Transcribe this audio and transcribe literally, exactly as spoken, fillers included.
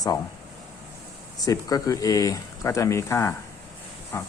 สอง สิบ ก็คือ a ก็จะมีค่า